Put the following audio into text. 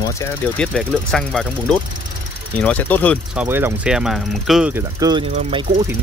Nó sẽ điều tiết về cái lượng xăng vào trong buồng đốt thì nó sẽ tốt hơn so với cái dòng xe mà cơ, kiểu dạng cơ nhưng máy cũ thì.